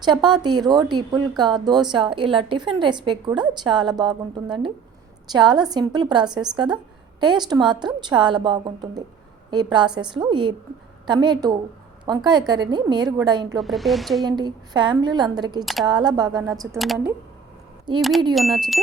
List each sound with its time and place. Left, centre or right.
0.0 s a woman's voice: centre
13.6 s a woman's voice: centre
14.3 s a woman's voice: centre
15.6 s a woman's voice: centre
15.9 s a woman's voice: centre
16.7 s a woman's voice: centre
18.3 s a woman's voice: centre